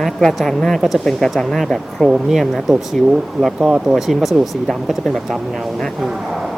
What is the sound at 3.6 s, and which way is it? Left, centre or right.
Speech, centre.